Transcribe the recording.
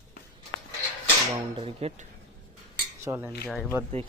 Boundary gate. চলেন যাই এবার দেখি।